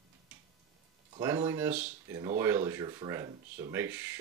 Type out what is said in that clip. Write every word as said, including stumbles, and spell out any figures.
Cleanliness and oil is your friend, so make sure.